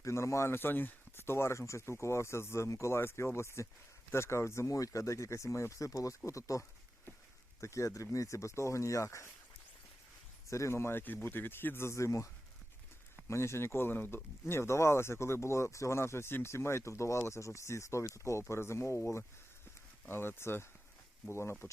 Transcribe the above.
Нормально. Сьогодні з товаришем ще спілкувався з Миколаївської області. Теж кажуть, зимують, кажуть, декілька сімей обсипалось. То таке дрібниці, без того ніяк. Все рівно має якийсь бути відхід за зиму. Мені ще ніколи не вдавалося, коли було всього-навсього 7 сімей, то вдавалося, що всі 100% перезимовували. Але це було на початку.